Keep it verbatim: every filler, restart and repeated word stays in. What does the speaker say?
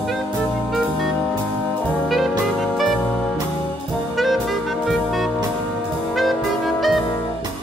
(no speech)